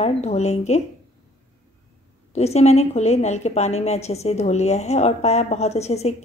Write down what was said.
धो लेंगे। तो इसे मैंने खुले नल के पानी में अच्छे से धो लिया है और पाया बहुत अच्छे से।